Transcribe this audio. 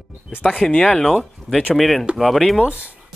Está genial, ¿no? De hecho, miren, lo abrimos.